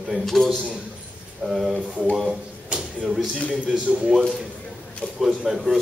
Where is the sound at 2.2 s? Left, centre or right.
Centre.